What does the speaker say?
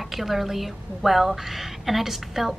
Spectacularly well, and I just felt